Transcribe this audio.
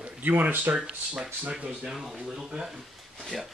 Do you want to start, like, snug those down a little bit? Yeah.